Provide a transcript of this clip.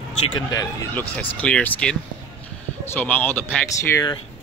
Chicken that it looks has clear skin. So among all the packs here,